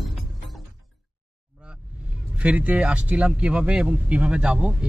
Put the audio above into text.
আমরা ফেরিতে আসছিলাম কিভাবে এবং কিভাবে যাব।